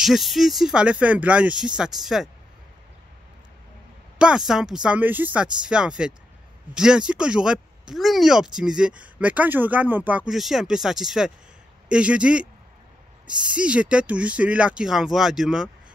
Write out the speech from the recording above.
S'il fallait faire un bilan, je suis satisfait. Pas à 100%, mais je suis satisfait en fait. Bien sûr que j'aurais plus mieux optimisé, mais quand je regarde mon parcours, je suis un peu satisfait. Et je dis, si j'étais toujours celui-là qui renvoie à demain,